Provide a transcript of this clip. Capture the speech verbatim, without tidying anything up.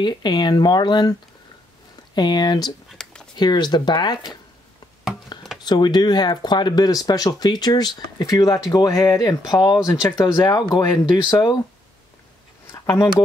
And Marlin. And here's the back. So we do have quite a bit of special features. If you would like to go ahead and pause and check those out, go ahead and do so. I'm gonna go